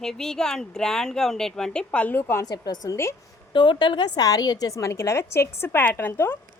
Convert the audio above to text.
హెవీగా అండ్ గ్రాండ్గా ఉండేటువంటి పళ్ళు కాన్సెప్ట్ వస్తుంది. టోటల్గా శారీ వచ్చేసి మనకి ఇలాగా చెక్స్ ప్యాటర్న్తో.